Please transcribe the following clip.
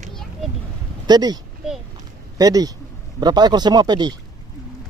Teddy. Pedi. Pedi. Berapa ekor semua pedi?